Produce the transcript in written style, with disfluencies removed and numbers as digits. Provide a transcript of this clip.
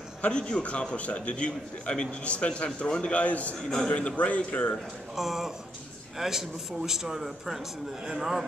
How did you accomplish that? Did you spend time throwing the guys, during the break, or? Actually, before we started practicing in Ann Arbor,